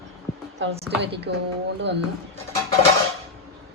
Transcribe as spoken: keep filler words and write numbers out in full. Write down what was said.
തിളച്ചിട്ട് വറ്റിക്കൊണ്ട് വന്നു.